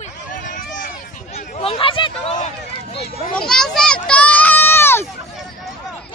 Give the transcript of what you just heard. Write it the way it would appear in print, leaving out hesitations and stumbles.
Póngase todos. ¡Pónganse todos!